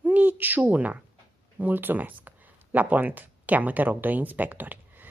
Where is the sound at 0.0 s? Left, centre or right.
Right.